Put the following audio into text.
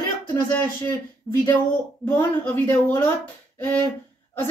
Rögtön az első videóban, a videó alatt az